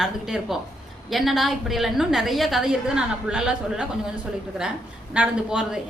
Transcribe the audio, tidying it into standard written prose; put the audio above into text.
நடந்துக்கிட்டே இருப்போம். என்னடா இப்படி எல்லாம் இன்னும் நிறைய கதை இருக்குது. நான் ஃபுல்லாக சொல்லலை, கொஞ்சம் கொஞ்சம் சொல்லிட்டு இருக்கிறேன். நடந்து போகிறது.